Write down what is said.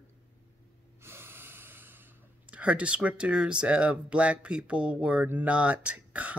Her descriptors of Black people were not kind.